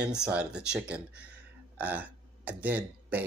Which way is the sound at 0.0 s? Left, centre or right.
Centre.